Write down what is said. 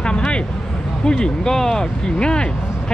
ทำให้ ผู้หญิงก็ขี่ง่าย